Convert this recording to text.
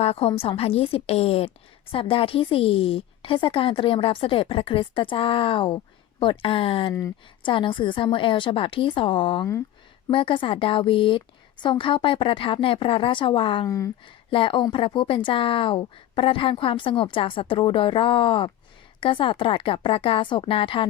วาคม 2021 สัปดาห์ที่ 4 เทศกาลเตรียมรับเสด็จพระคริสตเจ้า บทอ่านจากหนังสือซามูเอลฉบับที่2 เมื่อกษัตริย์ดาวิดทรงเข้าไปประทับในพระราชวัง และองค์พระผู้เป็นเจ้า ประทานความสงบจากศัตรูโดยรอบ กษัตริย์ตรัสกับประกาศกนาธาน